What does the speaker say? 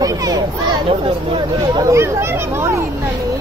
ಮೋರಿ ಇಲ್ಲ.